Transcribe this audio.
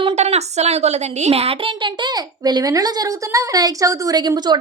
ఉంటారని అస్సలు అనుకోలేదండి. మ్యాటర్ ఏంటంటే వెలివెన్నులో జరుగుతున్న వినాయక చవితి ఊరేగింపు.